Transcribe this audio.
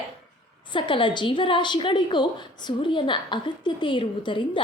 ಸಕಲ ಜೀವರಾಶಿಗಳಿಗೂ ಸೂರ್ಯನ ಅಗತ್ಯತೆ ಇರುವುದರಿಂದ.